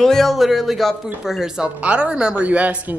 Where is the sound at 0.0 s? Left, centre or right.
Centre.